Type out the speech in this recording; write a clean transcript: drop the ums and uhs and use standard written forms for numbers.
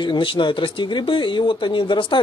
Начинают расти грибы, и вот они дорастают.